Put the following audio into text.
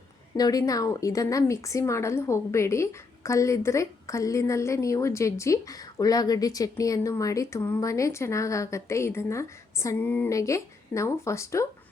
ನೋಡಿ, ನಾವು ಇದನ್ನು ಮಿಕ್ಸಿ ಮಾಡಲು ಹೋಗಬೇಡಿ. ಕಲ್ಲಿದ್ದರೆ ಕಲ್ಲಿನಲ್ಲೇ ನೀವು ಜಜ್ಜಿ ಉಳ್ಳಾಗಡ್ಡಿ ಚಟ್ನಿಯನ್ನು ಮಾಡಿ, ತುಂಬಾ ಚೆನ್ನಾಗಾಗತ್ತೆ. ಇದನ್ನು ಸಣ್ಣಗೆ ನಾವು ಫಸ್ಟು.